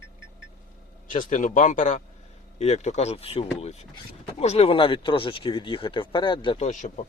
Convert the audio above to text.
Частину бампера і, як то кажуть, всю вулицю. Можливо, навіть трошечки від'їхати вперед для того, щоб